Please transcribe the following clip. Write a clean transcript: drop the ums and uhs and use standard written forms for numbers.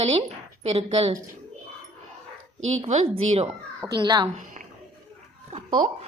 பெருக்கல் ஈக்குவல் 0. ஓகேங்களா? அப்போது.